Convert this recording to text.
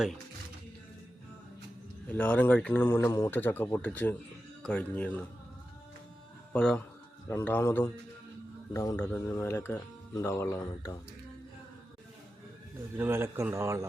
എല്ലാവരും കഴിക്കുന്നതിന് മുന്നേ മൂത്ത ചക്ക പൊട്ടിച്ച് കഴിഞ്ഞിരുന്നു. അപ്പോൾ അതാ രണ്ടാമതും ഉണ്ടാവുന്നുണ്ട്. അതിന് മേലൊക്കെ ഉണ്ടാവാനുള്ളതാണ് കേട്ടോ. ഇതിന് മേലൊക്കെ ഉണ്ടാവാനുള്ള.